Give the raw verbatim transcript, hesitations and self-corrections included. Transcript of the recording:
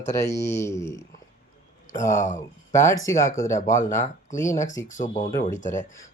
ಈ ಪ್ಯಾಡ್ಸಿಗೆ ಹಾಕಿದ್ರೆ ಬಾಲ್ನ ಕ್ಲೀನಾಗಿ ಸಿಕ್ಸು, ಬೌಂಡ್ರಿ ಹೊಡಿತಾರೆ.